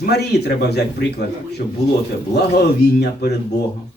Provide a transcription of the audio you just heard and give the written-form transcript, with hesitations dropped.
З Марії треба взяти приклад, щоб було те благовіння перед Богом.